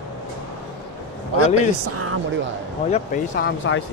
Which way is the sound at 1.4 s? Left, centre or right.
Right.